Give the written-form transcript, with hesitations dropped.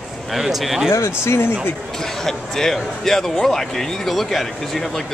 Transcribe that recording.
I haven't seen anything. You haven't seen anything. God damn. Yeah, the Warlock gear. You need to go look at it because you have like